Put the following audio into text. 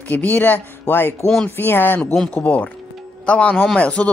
كبيرة وهيكون فيها نجوم كبار. طبعا هم يقصدوا.